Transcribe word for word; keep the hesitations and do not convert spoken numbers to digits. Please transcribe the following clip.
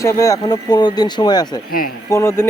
হিসেবে এখনো পনেরো দিন সময় আছে। হ্যাঁ। পনেরো দিন।